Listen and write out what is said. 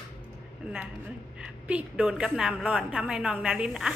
นะ พริกโดนกับน้ำร้อนทำให้น้องนาริน